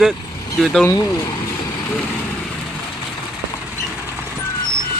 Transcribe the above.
อยู่ตรง